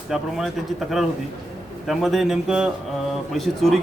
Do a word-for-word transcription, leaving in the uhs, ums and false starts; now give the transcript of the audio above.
त्याप्रमाणे त्यांची तक्रार होती. त्यामध्ये नेमकं अ, पैसे चोरी.